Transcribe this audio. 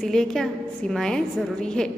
इसीलिए क्या सीमाएं ज़रूरी है।